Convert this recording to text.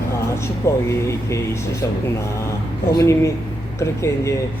아, 축복이 이렇게 있으셨구나. 어머님이 그렇게 이제.